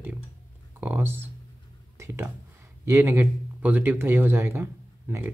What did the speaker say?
Cos theta, ये negative positive था, ये हो जाएगा नेगेटिव।